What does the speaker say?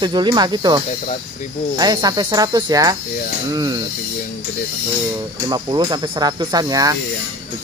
75 gitu. Sampai 100.000. Sampai 100 ya. Iya. 100.000 yang gede. Tuh, 50 sampai 100-an ya. Iya.